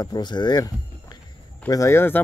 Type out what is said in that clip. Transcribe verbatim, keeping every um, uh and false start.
A proceder. Pues ahí donde están.